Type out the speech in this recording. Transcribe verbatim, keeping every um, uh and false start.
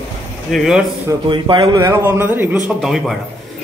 Viewers, তো এই পায়রাগুলো দেখাবো আপনাদের, এগুলো সব দামি পায়রা।